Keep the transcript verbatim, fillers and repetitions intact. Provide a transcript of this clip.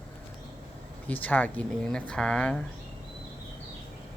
พี่ชากินเองนะคะ